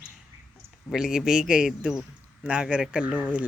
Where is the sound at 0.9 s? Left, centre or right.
Centre.